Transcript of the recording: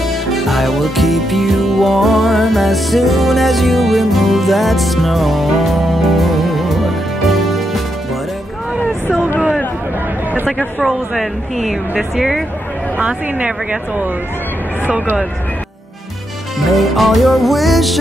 I will keep you warm as soon as you remove that snow. Whatever. God, it's so good. It's like a Frozen theme this year. Honestly, it never gets old. So good. May all your wishes.